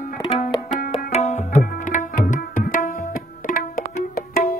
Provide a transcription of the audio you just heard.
(no speech)